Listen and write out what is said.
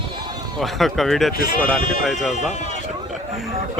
ఒక వీడియో తీసుకోవడానికి ట్రై చేద్దాం.